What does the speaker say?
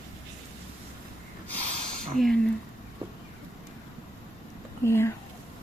Yeah, no. Yeah.